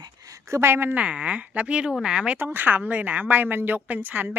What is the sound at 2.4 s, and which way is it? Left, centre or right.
A woman's voice, right.